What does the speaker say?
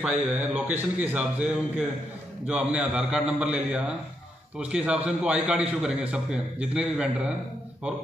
5 है, लोकेशन के हिसाब से उनके जो हमने आधार कार्ड नंबर ले लिया तो उसके हिसाब से उनको I card issue करेंगे सबके जितने भी वेंडर हैं। और।